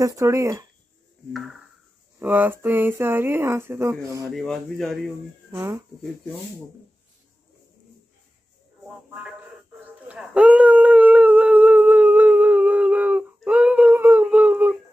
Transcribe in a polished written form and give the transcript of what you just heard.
थोड़ी है। आवाज तो यहीं से आ रही है, यहाँ से तो। फिर हमारी आवाज भी जा रही होगी। हाँ। तो फिर क्यों?